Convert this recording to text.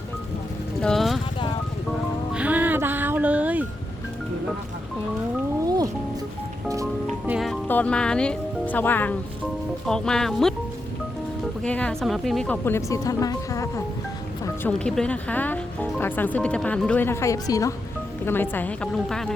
เหรอ 5 ดาวเลย โอ้ เนี่ยตอนมานี่สว่าง ออกมามืด โอเคค่ะสำหรับคลิปนี้ขอบคุณ FC ท่านมากค่ะ ฝากชมคลิปด้วยนะคะ ฝากสั่งซื้อผลิตภัณฑ์ด้วยนะคะ FC เนาะเป็นกำลังใจให้กับลุงป้านะ